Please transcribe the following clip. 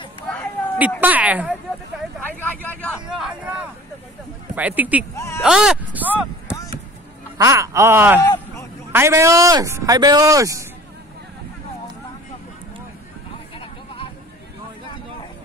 Địt mẹ. Mẹ tích tích. Ơ. Hả? Hai bé ơi, hai bé ơi.